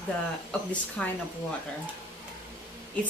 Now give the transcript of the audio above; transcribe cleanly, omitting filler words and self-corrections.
Of this kind of water. It's